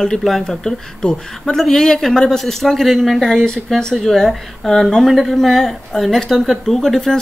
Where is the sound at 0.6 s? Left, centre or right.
Centre.